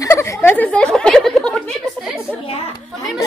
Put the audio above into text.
Das ist sehr Von wem ist das? Von wem ist